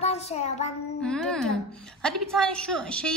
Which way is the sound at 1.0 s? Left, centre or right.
Centre.